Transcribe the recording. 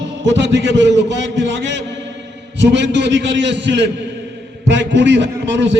কোথা থেকে বেরোলো? কয়েকদিন আগে শুভেন্দু অধিকারী এসেছিলেন, প্রায় 20,000 মানুষ।